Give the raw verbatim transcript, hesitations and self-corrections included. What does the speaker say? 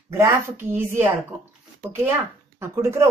கிராஃபுக்கு ஈஸியா இருக்கும். ஓகேயா? நான் கொடுக்குற.